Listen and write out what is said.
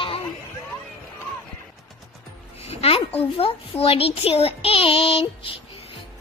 I'm over 42 inch.